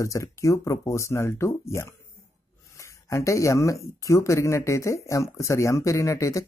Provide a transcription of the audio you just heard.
Sorry, Q proportional to M. అంటే ఎం queue పెరిగినట్టయితే ఎం, sorry, ఎం పెరిగినట్టయితే.